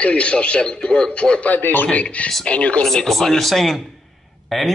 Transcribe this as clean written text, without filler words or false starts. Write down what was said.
Kill yourself 7 to work 4 or 5 days a week, and you're going to make money. So you're saying any